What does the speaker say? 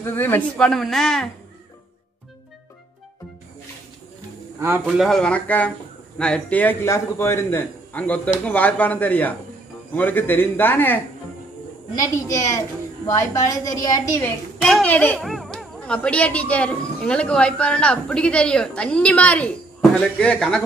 மெட்ஸ் பாடம் என்ன? பிள்ளைகள் வணக்கம். நான் 8 கிளாஸுக்கு போயிருந்தேன். அங்க ஒருத்தருக்கும் வாய்ப்பாடம் தெரியா? உங்களுக்கு தெரியும் தானே? என்ன டீச்சர், வாய்ப்பாடு தெரியாட்டி வெக்கக்கேடு. அப்படியா டீச்சர்? எங்களுக்கு வாய்ப்பாடுண்டா அப்படிக்கு தெரியும், தண்ணி மாதிரி. உங்களுக்கு கணக்கு.